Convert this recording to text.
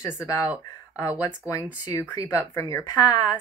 About what's going to creep up from your past.